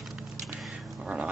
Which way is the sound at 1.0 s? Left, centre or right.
Centre.